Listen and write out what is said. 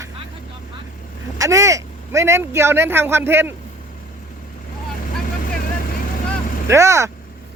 อันนี้ไม่เน้นเกี่ยวเน้นทำคอนเทนต์ เด้อ